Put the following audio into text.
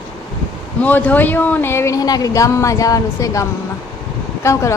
મોં ધોયું ને એવી હેના આગળ ગામમાં જવાનું છે. ગામમાં કામ કરવા.